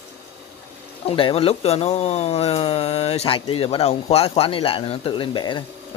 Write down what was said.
Ông để một lúc cho nó sạch đi rồi bắt đầu ông khoán đi lại là nó tự lên bể thôi.